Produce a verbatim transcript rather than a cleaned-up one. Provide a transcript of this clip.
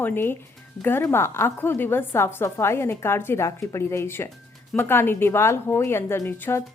ઘરમાં આખો દિવસ સાફ સફાઈ અને કાળજી રાખવી પડી રહી છે. મકાનની દિવાલ હોય, અંદરની છત.